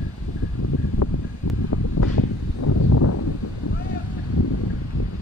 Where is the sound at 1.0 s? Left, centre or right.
Left.